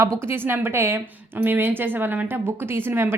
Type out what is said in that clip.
ఆ బుక్ తీసిన వెంబటే మేము ఏం చేసేవాళ్ళం అంటే బుక్ తీసిన వెంబటే.